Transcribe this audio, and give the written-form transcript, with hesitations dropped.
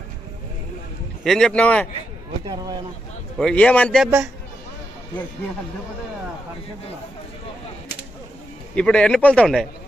ఏం చెప్పినావా? ఏమంతే అబ్బా? ఇప్పుడు ఎన్ని పళ్ళతో ఉండే?